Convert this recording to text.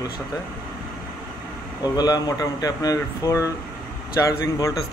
সাথে। ওগুলা মোটামুটি আপনার ফুল চার্জিং ভোল্টেজ।